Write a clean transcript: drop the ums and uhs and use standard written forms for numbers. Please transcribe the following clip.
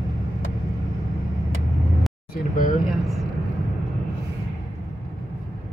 Seen a bear? Yes.